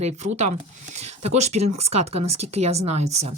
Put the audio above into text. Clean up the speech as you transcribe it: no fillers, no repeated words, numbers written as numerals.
Грейпфрута. Також пілінг-скатка, наскільки я знаю це.